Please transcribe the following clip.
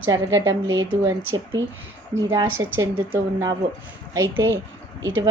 జరగడం లేదు అని చెప్పి నిరాశ చెందుతూ ఉన్నావు. అయితే.